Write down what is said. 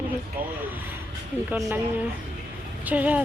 Nkauj Neeb, tsaug zog.